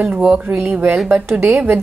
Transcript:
Will work really well, but today with